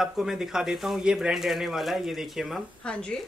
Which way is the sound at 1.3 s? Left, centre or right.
Centre.